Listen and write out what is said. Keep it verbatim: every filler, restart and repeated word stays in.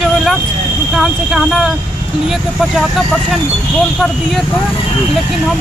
Jewellers दुकान से गहना लिए थे, पचहत्तर परसेंट बोल कर दिए थे, लेकिन हम।